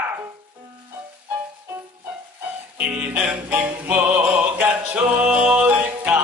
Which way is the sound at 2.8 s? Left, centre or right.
Right.